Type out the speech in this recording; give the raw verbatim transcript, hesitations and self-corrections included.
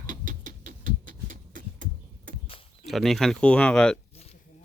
ตอนนี้คันคู่เฮาก็